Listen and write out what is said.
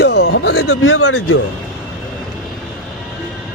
তো হবে তো বিয়ে বাড়ি তো।